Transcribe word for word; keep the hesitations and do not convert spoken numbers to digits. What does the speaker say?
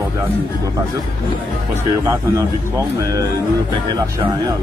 Parce que y aura une victoire, mais nous ne pouvons pas lâcher rien.